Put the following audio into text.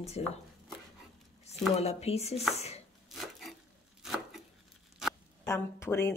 Into smaller pieces. I'm putting